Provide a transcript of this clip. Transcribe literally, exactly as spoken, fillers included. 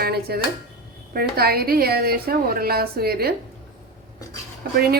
കാണിച്ചത്. അപ്പോൾ തൈര് ഏകദേശം ഒരു ഗ്ലാസ് വരും. അപ്പോഴിനി.